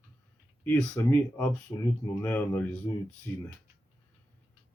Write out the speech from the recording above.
І самі абсолютно не аналізують ціни.